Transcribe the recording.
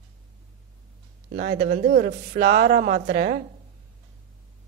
நான் இதை வந்து ஒரு ஃப்ளாராக மாற்றுறேன்.